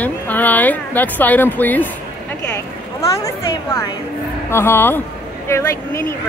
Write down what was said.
All right, next item, please. Okay, along the same lines. Uh-huh. They're like mini